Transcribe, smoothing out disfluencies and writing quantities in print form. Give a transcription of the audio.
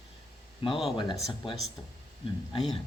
Mawawala sa pwesto. Ayan.